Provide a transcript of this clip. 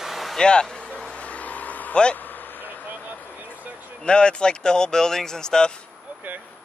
Yeah. What? No, it's like the whole buildings and stuff. Okay.